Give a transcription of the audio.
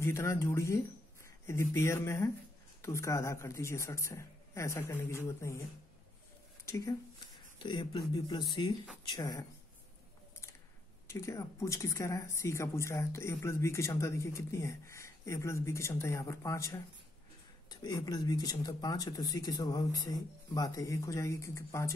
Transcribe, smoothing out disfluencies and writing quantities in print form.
जितना जोड़िए, यदि पेयर में है तो उसका आधा कर दीजिए 60 से, ऐसा करने की जरूरत नहीं है। ठीक है, तो a plus B plus C 6 है। ठीक है, अब पूछ किसका रहा है, सी का पूछ रहा है। तो ए प्लस बी की क्षमता देखिए कितनी है, ए प्लस बी की क्षमता यहाँ पर 5 है। जब ए प्लस बी की क्षमता 5 है तो सी की स्वाभाविक से ही बात है 1 हो जाएगी, क्योंकि 5।